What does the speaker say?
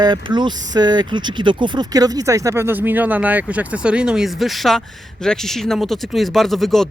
Plus kluczyki do kufrów. Kierownica jest na pewno zmieniona na jakąś akcesoryjną, jest wyższa, że jak się siedzi na motocyklu, jest bardzo wygodnie.